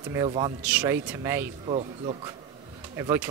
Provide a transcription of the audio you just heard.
To move on straight to May, but look, if I can.